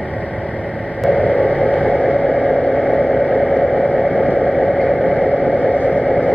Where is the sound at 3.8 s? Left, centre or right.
Left.